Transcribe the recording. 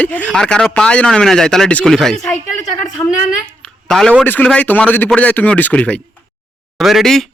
আর কারো পা যেন নেমে না যায়, তাহলে ডিসকোয়ালিফাই। সাইকেলের চাকার সামনে আনে। তাহলে ও ডিসকোয়ালিফাই, তোমারও যদি পড়ে যায় তুমিও ডিসকোয়ালিফাই। তবে রেডি?